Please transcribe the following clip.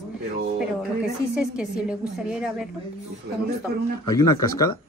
Pero lo que sí sé es que si le gustaría ir a verlo, pues, con gusto. ¿Hay una cascada?